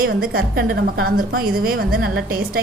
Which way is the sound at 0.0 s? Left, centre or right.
Right.